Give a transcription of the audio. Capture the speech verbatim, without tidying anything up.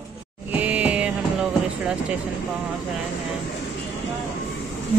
ये हम लोग रिसड़ा स्टेशन पहुंच रहे हैं।